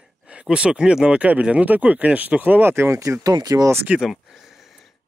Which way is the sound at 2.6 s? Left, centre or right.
Right.